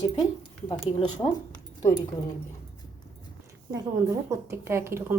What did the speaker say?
চেপে বাকিগুলো সব তৈরি করে নেবে। দেখো বন্ধুরা, প্রত্যেকটা একই রকম।